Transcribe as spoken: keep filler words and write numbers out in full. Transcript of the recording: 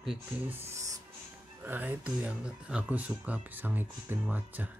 Oke guys, nah itu yang aku suka, bisa ngikutin wajah.